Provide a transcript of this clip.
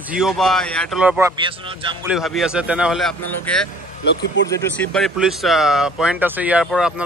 জিঅ' বা এয়াৰটেলৰ পৰা BSNL যাম বুলি ভাবি আছে, তেনেহ'লে আপোনালোকে লক্ষীপুৰ যিটো শিৱবাৰী পুলিচ পইণ্ট আছে, ইয়াৰ পৰা আপোনালোকে।